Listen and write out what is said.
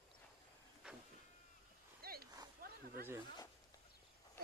Isi.